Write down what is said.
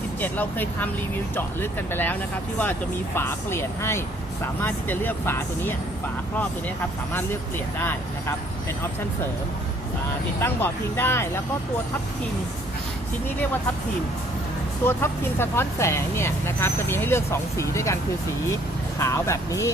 17 เราเคยทำรีวิวเจาะลึกกันไปแล้วนะครับ ที่ว่าจะมีฝาเปลี่ยนให้สามารถที่จะเลือกฝาตัวนี้ฝาครอบตัวนี้ครับสามารถเลือกเปลี่ยนได้นะครับ เป็นออปชั่นเสริม ติดตั้งเบาะพิงได้ แล้วก็ตัวทับทิม ชิ้นนี้เรียกว่าทับทิม ตัวทับทิมสะท้อนแสงเนี่ยนะครับจะมีให้เลือก 2 สีด้วยกันคือสีขาวแบบนี้